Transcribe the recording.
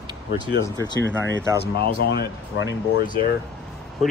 We're 2015 with 98,000 miles on it. Running boards there. Pretty